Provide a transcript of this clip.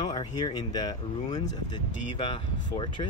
Are here in the ruins of the Deva Fortress.